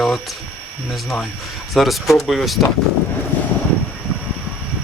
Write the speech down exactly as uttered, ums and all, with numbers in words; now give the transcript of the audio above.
От не знаю. Зараз спробую ось так.